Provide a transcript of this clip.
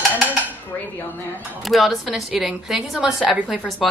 And there's gravy on there. We all just finished eating. Thank you so much to EveryPlate for sponsoring.